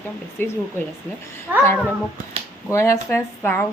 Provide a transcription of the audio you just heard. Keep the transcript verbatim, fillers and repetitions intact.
একদম বেছি জোৰ কৰি আছিলে, তাৰ কাৰণে মোক গৈ আছে চাওঁ।